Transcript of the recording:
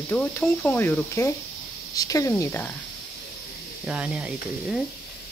또 통풍을 이렇게 시켜줍니다. 이 안에 아이들.